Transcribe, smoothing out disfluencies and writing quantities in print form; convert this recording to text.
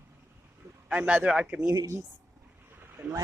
I mother our communities.